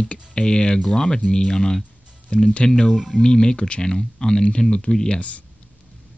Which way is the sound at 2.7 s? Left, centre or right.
Centre.